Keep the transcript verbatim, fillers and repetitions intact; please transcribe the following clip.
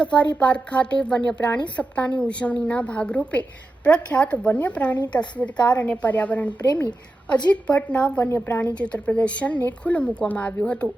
Safari park ખાતે વન્ય પ્રાણી સપ્તાહની ઉજવણીના ભાગરૂપે પ્રખ્યાત વન્ય પ્રાણી તસવીરકાર અને પર્યાવરણ પ્રેમી અજીત ભટ્ટના વન્ય પ્રાણી ચિત્ર પ્રદર્શનને ખુલ્લું મૂકવામાં આવ્યું હતું.